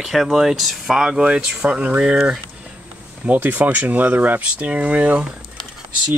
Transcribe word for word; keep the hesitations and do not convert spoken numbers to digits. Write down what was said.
Headlights, fog lights, front and rear, multifunction leather wrapped steering wheel, seat.